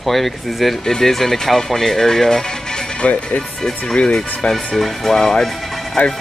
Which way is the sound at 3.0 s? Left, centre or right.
Left.